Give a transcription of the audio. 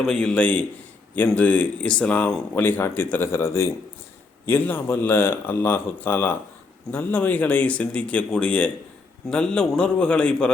தேவையில்லை என்று இஸ்லாம் வழிகாட்டி தருகிறது. எல்லாம் வல்ல அல்லாஹு தாலா நல்லவைகளை சிந்திக்கக்கூடிய நல்ல உணர்வுகளை பெற.